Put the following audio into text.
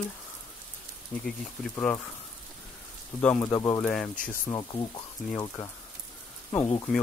Никаких приправ. Туда мы добавляем чеснок, лук мелко. Ну, лук мелко.